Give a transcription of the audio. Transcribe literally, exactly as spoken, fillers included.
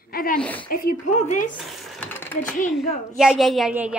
And then if you pull this, the chain goes. Yeah, yeah, yeah, yeah, yeah.